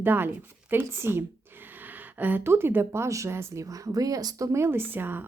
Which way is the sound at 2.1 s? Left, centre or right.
Right.